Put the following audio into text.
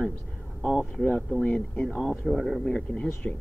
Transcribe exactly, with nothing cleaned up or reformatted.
All throughout the land and all throughout our American history.